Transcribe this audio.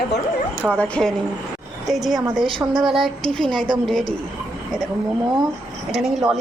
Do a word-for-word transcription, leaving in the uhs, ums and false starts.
খাওয়া দাওয়া খেয়ে নিই। তো এই যে আমাদের সন্ধ্যাবেলায় টিফিন একদম রেডি। এই দেখো মোমো, এটা নাকি ললি।